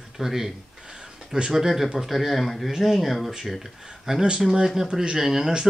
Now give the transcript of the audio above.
Стихотворений. То есть вот это повторяемое движение вообще-то, оно снимает напряжение. На что